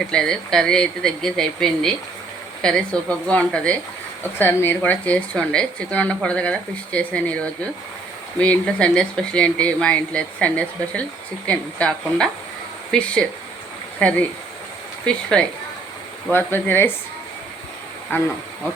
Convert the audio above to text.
లేదు, కర్రీ అయితే దగ్గరికి అయిపోయింది. కర్రీ సూపర్గా ఉంటుంది. ఒకసారి మీరు కూడా చేసి చూడండి. చికెన్ ఉండకూడదు కదా, ఫిష్ చేశాను ఈరోజు. మీ ఇంట్లో సండే స్పెషల్ ఏంటి? మా ఇంట్లో అయితే Sunday special chicken కాకుండా fish curry, fish fry, basmati rice, అన్నం.